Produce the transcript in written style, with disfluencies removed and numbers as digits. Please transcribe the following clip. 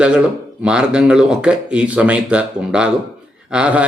മാർഗങ്ങളും ഒക്കെ ഈ സമയത്ത് ഉണ്ടാകും. ആഹാര.